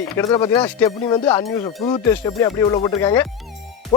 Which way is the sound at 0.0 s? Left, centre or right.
Centre.